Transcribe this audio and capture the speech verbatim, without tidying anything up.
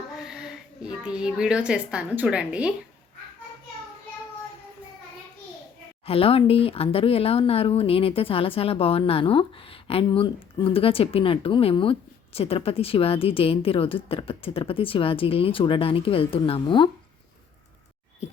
ఇది వీడియో చేస్తాను చూడండి. హలో అండి, అందరూ ఎలా ఉన్నారు? నేనైతే చాలా చాలా బాగున్నాను. అండ్ ముందుగా చెప్పినట్టు మేము ఛత్రపతి శివాజీ జయంతి రోజు ఛత్రపతి శివాజీని చూడడానికి వెళ్తున్నాము.